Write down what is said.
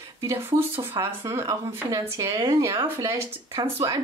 wieder Fuß zu fassen, auch im Finanziellen, ja. Vielleicht kannst du ein